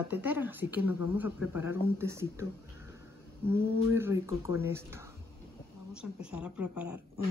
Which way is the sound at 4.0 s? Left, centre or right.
Centre.